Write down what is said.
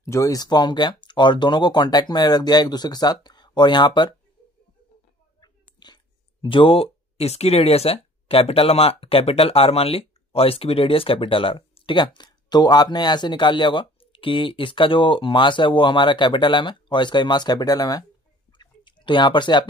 जो इस फॉर्म के हैं, और दोनों को कांटेक्ट में रख दिया एक दूसरे के साथ। और यहाँ पर जो इसकी रेडियस है कैपिटल आर मान ली और इसकी भी radius capital R, ठीक है। तो आपने यहाँ से निकाल लिया होगा कि इसका जो मास है वो हमारा कैपिटल एम है और इसका भी mass capital M है। तो यहाँ पर से आपके